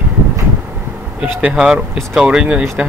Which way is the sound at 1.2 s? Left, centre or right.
Centre.